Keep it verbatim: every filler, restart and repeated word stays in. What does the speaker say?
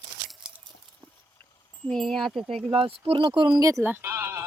मी आताचा एक ब्लाऊज पूर्ण करून घेतला.